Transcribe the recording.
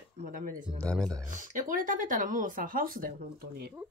もうダメです。ダメだよ。え、これ食べたらもうさ、ハウスだよ、本当に。